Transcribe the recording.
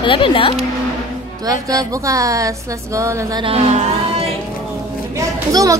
11 na? 12:12 bukas. Let's go, Lazada. Gusto mo.